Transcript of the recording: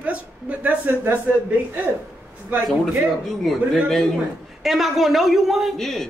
That's a big if. It's like, so what if y'all do win? Am I gonna know you won? Yeah.